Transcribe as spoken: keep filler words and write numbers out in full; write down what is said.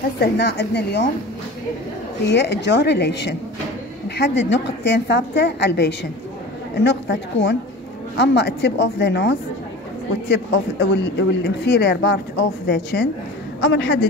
هسه هنا عندنا اليوم هي ال jaw relation. نحدد نقطتين ثابتة على ال patient. النقطة تكون اما ال tip of the nose وال tip of وال inferior part of the chin، أو نحدد.